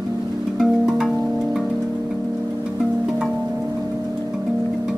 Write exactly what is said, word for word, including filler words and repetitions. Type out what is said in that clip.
(no speech)